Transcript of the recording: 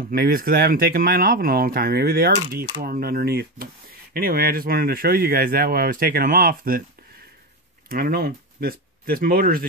Maybe it's because I haven't taken mine off in a long time. Maybe they are deformed underneath. But anyway, I just wanted to show you guys that while I was taking them off that, I don't know, this motor is the